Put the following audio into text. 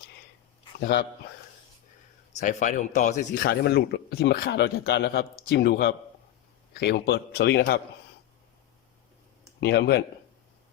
นะครับ สายไฟที่ผมต่อเส้นสีขาวที่มันหลุดที่มันขาดออกจากกันนะครับ จิ้มดูครับ โอเคผมเปิดสวิตช์นะครับ นี่ครับเพื่อน